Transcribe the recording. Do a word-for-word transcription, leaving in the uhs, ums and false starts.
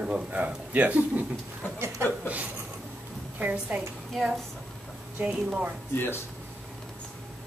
Uh, yes. Kara Staten. Yes. J E. Lawrence. Yes.